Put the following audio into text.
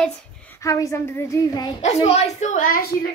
Harry's under the duvet. That's what I thought. I actually looked.